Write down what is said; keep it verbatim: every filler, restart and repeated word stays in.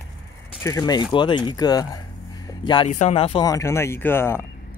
这是美国的一个亚利桑那凤凰城的一个。